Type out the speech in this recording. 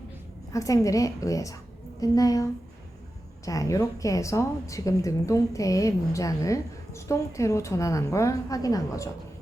학생들에 의해서. 됐나요? 자, 이렇게 해서 지금 능동태의 문장을 수동태로 전환한 걸 확인한 거죠.